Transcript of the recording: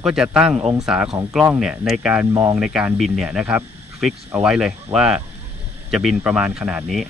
ก็จะตั้งองศาของกล้องเนี่ยในการมองในการบินเนี่ยนะครับ fix เอาไว้เลยว่า จะบินประมาณขนาดนี้